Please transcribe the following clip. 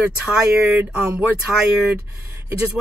They're tired. We're tired. It just